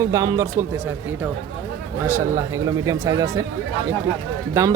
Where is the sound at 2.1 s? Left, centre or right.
Centre.